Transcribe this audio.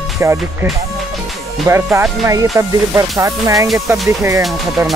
क्या दिक्कत, बरसात में आइए तब दिखे, बरसात में आएंगे तब दिखेगा यहाँ खतरनाक।